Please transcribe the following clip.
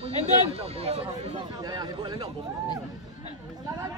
And then. Yeah, he landed on both.